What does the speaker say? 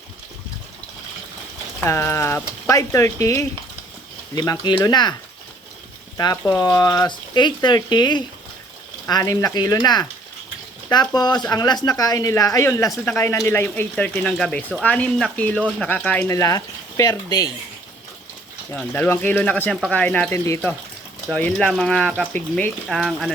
5:30, 5 kilo na. Tapos 8:30, 6 na kilo na. Tapos ang last na kain nila, ayun, last na kain na nila yung 8:30 ng gabi. So 6 na kilo nakakain nila per day. Yun, 2 kilo na kasi ang pakain natin dito. So yun lang mga kapigmate ang ano.